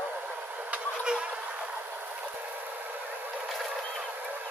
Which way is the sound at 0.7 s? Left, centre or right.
Centre.